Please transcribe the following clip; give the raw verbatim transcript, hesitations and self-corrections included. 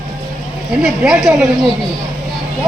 எங்க பேச்சாளர் எங்க இருக்கீங்க?